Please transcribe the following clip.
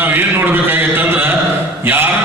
ನಾವ್ ಏನ್ ನೋಡ್ಬೇಕಾಗೈತಂದ್ರ ಯಾರ.